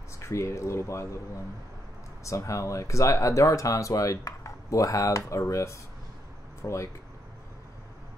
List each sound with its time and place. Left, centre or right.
0.2 s speech: left